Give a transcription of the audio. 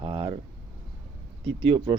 আর তৃতীয়।